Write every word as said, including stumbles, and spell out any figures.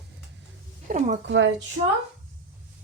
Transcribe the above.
Фірма Квечо.